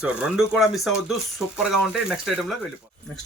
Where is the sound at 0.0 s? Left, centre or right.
Centre.